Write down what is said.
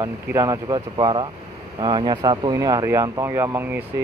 Kirana juga Jepara. Nah, hanya satu ini Haryanto yang mengisi